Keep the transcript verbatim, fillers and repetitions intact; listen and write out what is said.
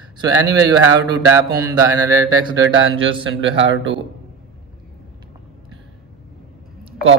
So anyway, you have to tap on the analytics data and just simply have to copy.